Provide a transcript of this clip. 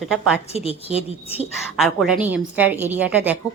যতটা পারছি দেখিয়ে দিচ্ছি। আর কল্যাণী এমস্টার এরিয়াটা দেখো।